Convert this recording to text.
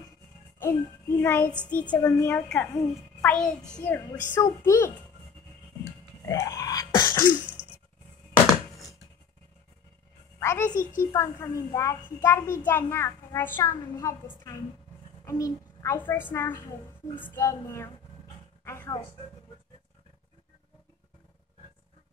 in the United States of America, and we fight it here. We're so big. Why does he keep on coming back? He gotta be dead now, because I shot him in the head this time. I mean, I first now him. He's dead now. I hope.